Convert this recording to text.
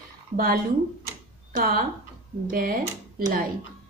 বালু কা বেলাই।